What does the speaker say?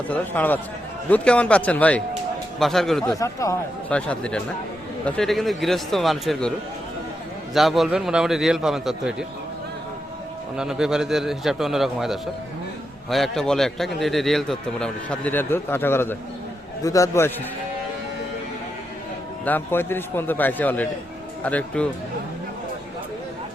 ষাঁড় বাচ্চা। দুধ কেমন পাচ্ছেন ভাই বাসার গরু তো? 6-7 লিটার না? দর্শক, এটা কিন্তু গৃহস্থ মানুষের গরু, যা বলবেন মোটামুটি রিয়েল পাবেন তথ্য এটির। অন্যান্য ব্যাপারীদের হিসাবটা অন্যরকম হয় দর্শক, হয় একটা বলে একটা, কিন্তু এটা রিয়েল তথ্য। মোটামুটি 7 লিটার দুধ আশা করা যায়। দু দাঁত বয়সে, দাম 35 পর্যন্ত পাইছে অলরেডি, আর একটু।